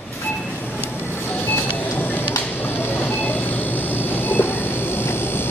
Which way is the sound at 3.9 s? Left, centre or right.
Left.